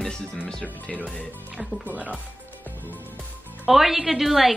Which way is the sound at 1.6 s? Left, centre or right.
Right.